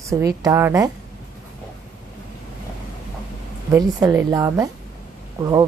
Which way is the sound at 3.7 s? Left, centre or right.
Centre.